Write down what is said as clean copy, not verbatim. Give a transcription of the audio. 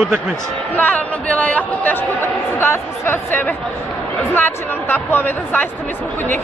Utakmica? Naravno, bila je jako teška utakmica, dali smo sve od sebe. Znači nam ta pobeda, zaista mi smo kod njih.